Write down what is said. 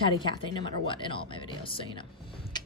Chatty Cathy no matter what in all of my videos, so you know.